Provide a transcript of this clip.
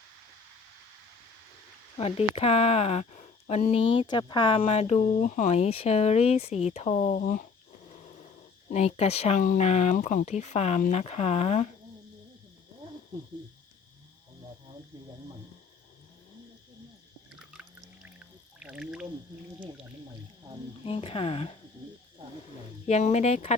สวัสดีค่ะ วันนี้จะพามาดูหอยเชอรี่สีทอง ในกระชังน้ำของที่ฟาร์มนะคะ นี่ค่ะ ยังไม่ได้คัด